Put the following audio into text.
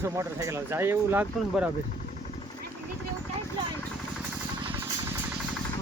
Motorcycle જાય એવું લાગતું ને બરાબર. નીકળે એવું.